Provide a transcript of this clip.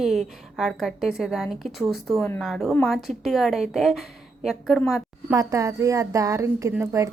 ఆడ కట్టేసేదానికి చూస్తూ ఉన్నాడు. మా చిట్టిగాడైతే ఎక్కడ మా తాతయ్య ఆ దారం కింద పడితే.